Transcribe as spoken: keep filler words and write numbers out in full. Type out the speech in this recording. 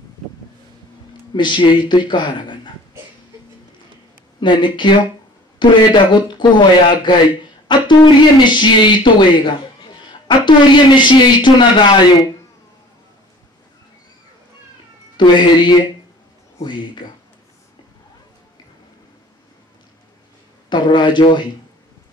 Mĩciĩ itũ ikaharagana. Na nĩkĩo tũrenda kũhoya Ngai atũrie mĩciĩ itũ wega, atũrie mĩciĩ itũ na thayũ, tweherie ũhinga. Tarora njohi.